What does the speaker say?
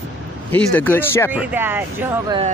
He's the good shepherd. You agree that Jehovah